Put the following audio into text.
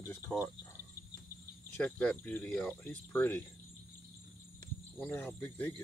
Just caught. Check that beauty out. He's pretty. Wonder how big they get.